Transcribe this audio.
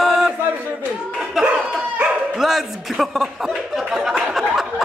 Let's go!